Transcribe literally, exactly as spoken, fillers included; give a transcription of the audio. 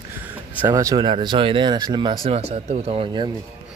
Sabacho'lari joyida, yana shilinmaslik maqsadida bu tomonga ham.